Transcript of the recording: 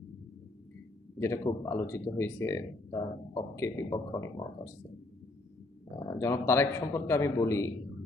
যেটা খুব আলোচিত হয়েছে, তার পক্ষে বিপক্ষে অনেক মত আসছে। জনাব তারেক সম্পর্কে আমি বলি,